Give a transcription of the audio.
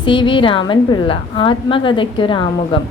CV Raman Pillai. ആത്മകഥയ്ക്കൊരാമുഖം.